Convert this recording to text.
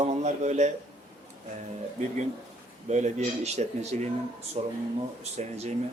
Zamanlar böyle bir gün böyle bir işletmeciliğinin sorumluluğunu üstleneceğimi.